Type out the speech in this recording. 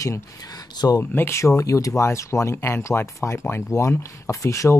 So make sure your device running Android 5.1 official.